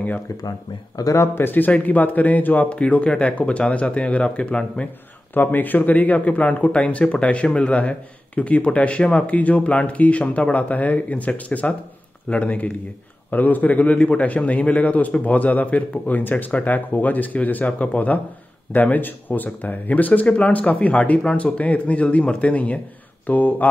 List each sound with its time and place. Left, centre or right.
0.4 s speech: left
1.1 s speech: left; by 4.8 s centre
5.3 s speech: left